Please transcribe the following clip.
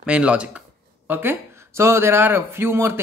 Main logic. Okay, so there are a few more things.